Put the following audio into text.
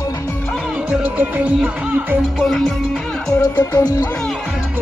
Porokotom, pom pom, porokotom.